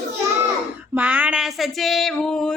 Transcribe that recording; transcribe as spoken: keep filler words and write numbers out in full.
માણસ જેવું.